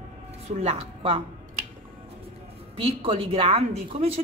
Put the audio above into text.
Sull'acqua. Piccoli, grandi, come ce